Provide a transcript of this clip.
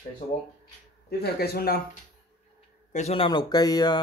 Cây số 4. Tiếp theo cây số 5. Cây số 5 là một cây.